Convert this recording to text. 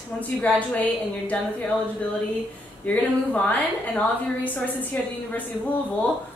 Once you graduate and you're done with your eligibility, you're going to move on, and all of your resources here at the University of Louisville